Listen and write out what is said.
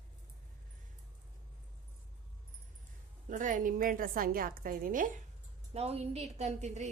ನೋಡ್ರೆ, ನಿಂಬೆಹಣ್ಣು ರಸ ಹಂಗೆ ಹಾಕ್ತಾಯಿದ್ದೀನಿ. ನಾವು ಹಿಂಡಿ ಇಟ್ಕೊಂಡು ತಿಂದರೆ.